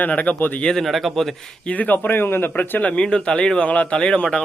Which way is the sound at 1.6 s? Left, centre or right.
Left.